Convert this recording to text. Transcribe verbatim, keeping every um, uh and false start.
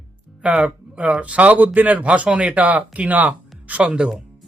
শাহাবুদ্দিনের ভাষণ এটা কিনা সন্দেহ।